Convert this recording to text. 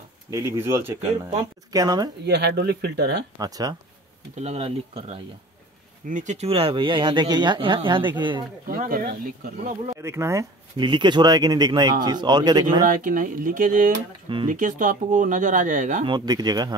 Daily visual check करना है। Pump क्या नाम है? ये हाइड्रोलिक फिल्टर है। अच्छा, तो लग रहा है लीक कर रहा है, ये नीचे चू रहा है भैया। यहाँ देखिए, यहाँ देखिए, लीक कर रहा है, लीक कर रहा है। क्या देखना है? लीकेज हो रहा है कि नहीं देखना है एक चीज, और क्या देखना है? हो रहा है कि नहीं लीकेज? लीकेज तो आपको नजर आ जाएगा, मौत दिख जाएगा। हाँ।